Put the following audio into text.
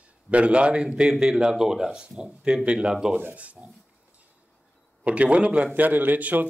Verdades develadoras, ¿no? Develadoras, ¿no? Porque es bueno plantear el hecho.